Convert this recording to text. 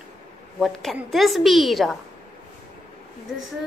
What can this be, Ira? This